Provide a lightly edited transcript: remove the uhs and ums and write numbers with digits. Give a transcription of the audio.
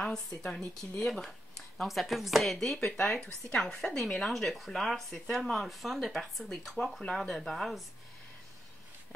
C'est un équilibre. Donc, ça peut vous aider peut-être aussi quand vous faites des mélanges de couleurs. C'est tellement le fun de partir des trois couleurs de base.